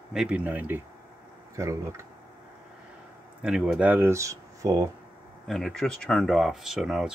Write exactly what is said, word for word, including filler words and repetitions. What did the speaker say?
Maybe ninety. Gotta look. Anyway, that is full, and it just turned off, so now it's